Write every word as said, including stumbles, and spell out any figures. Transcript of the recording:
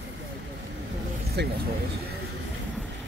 I think that's what it is.